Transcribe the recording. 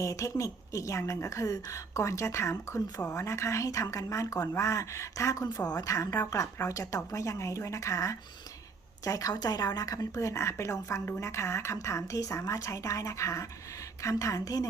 เทคนิคอีกอย่างหนึ่งก็คือ ก่อนจะถามคุณฝอนะคะ ให้ทำการบ้านก่อนว่า ถ้าคุณฝอถามเรากลับเราจะตอบว่ายังไงด้วยนะคะ ใจเขาใจเรานะคะเพื่อนๆอ่ะไปลองฟังดูนะคะคำถามที่สามารถใช้ได้นะคะคำถามที่